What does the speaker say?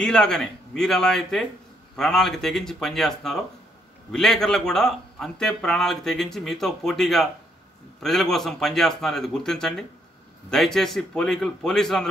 మీలాగానే మీరు ఎలా అయితే ప్రాణాలకు తెగించి పనిచేస్తున్నారో విలేకరులు కూడా అంతే ప్రాణాలకు తెగించి మీతో పోటీగా ప్రజల కోసం పనిచేస్తున్నారు, అది గుర్తించండి. దయచేసి పోలీసులందరూ.